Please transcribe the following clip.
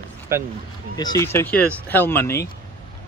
Spend. You see, so here's hell money.